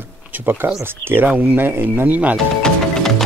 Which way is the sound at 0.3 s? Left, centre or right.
Right.